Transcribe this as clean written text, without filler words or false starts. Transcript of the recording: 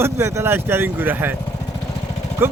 Betla steering ঘুরায়। খুব।